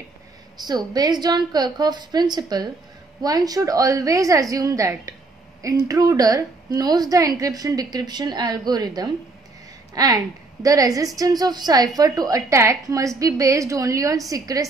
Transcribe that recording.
So, based on Kerckhoffs' principle, one should always assume that intruder knows the encryption decryption algorithm and the resistance of cipher to attack must be based only on secrecy.